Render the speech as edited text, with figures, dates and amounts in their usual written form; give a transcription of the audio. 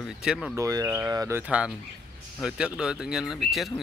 Bị chết một đôi than, hơi tiếc đôi tự nhiên nó bị chết không.